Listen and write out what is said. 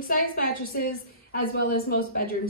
Size mattresses, as well as most bedroom